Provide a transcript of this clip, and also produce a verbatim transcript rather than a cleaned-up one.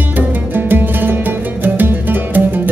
(no speech)